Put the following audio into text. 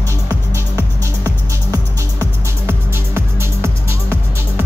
(no speech)